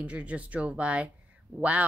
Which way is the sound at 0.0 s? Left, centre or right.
Right.